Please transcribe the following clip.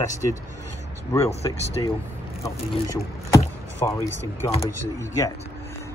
Tested. It's real thick steel, not the usual Far Eastern garbage that you get.